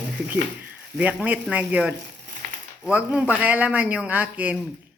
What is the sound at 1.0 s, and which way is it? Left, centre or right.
Speech, centre.